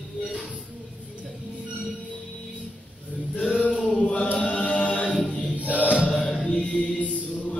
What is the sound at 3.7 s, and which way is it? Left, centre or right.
Chant, left.